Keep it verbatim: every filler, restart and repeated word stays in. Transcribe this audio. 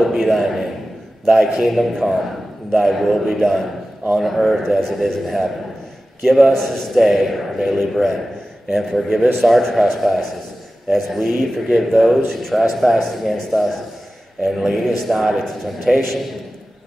Be thy name. Thy kingdom come, thy will be done, on earth as it is in heaven. Give us this day our daily bread, and forgive us our trespasses, as we forgive those who trespass against us. And lead us not into temptation,